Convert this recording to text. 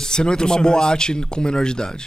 Você não entra numa boate com menor de idade.